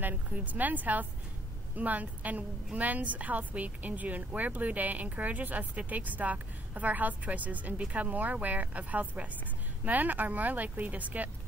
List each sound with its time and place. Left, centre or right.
0.0 s a woman's voice: right